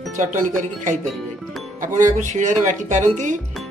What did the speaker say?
ଚଟଣି କରିକି ଖାଇପାରିବେ। ଆପଣ ଏହାକୁ ଶିଳରେ ବାଟି ପାରନ୍ତି।